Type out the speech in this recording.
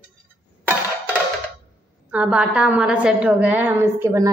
अब आटा हमारा सेट हो गया है, हम इसके बना।